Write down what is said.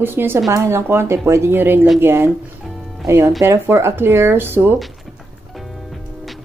Gusto nyo samahan ng konti, pwede nyo rin lagyan. Ayun. Pero for a clear soup,